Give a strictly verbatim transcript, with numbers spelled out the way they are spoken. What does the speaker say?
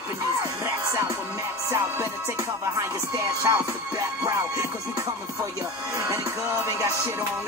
Racks out with max out. Better take cover behind your stash house, the back route, cause we coming for ya. And the gov ain't got shit on.